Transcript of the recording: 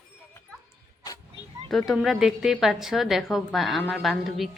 তো তোমরা দেখতেই পাচ্ছ, দেখো আমার বান্ধবী।